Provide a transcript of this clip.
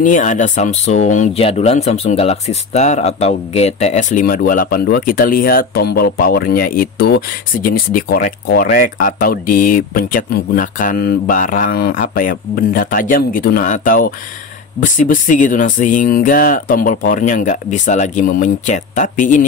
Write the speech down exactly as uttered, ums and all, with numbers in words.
Ini ada Samsung jadulan Samsung Galaxy Star atau G T S lima dua delapan dua. Kita lihat tombol powernya itu sejenis dikorek-korek atau dipencet menggunakan barang apa ya, benda tajam gitu nah, atau besi-besi gitu nah, sehingga tombol powernya nggak bisa lagi memencet. Tapi ini